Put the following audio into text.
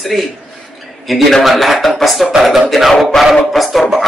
Hindi naman lahat ng pastor talagang tinawag para magpastor. Baka